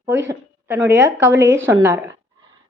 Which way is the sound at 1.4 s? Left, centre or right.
Right.